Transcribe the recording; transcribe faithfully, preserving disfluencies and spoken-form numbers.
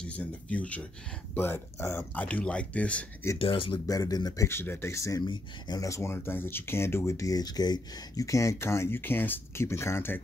In the future. But um, I do like this. It does look better than the picture that they sent me, and that's one of the things that you can do with D H Gate. You can con you can keep in contact.